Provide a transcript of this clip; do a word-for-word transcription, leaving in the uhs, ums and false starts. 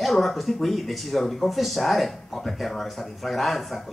E allora questi qui decisero di confessare, un po' perché erano arrestati in flagranza, con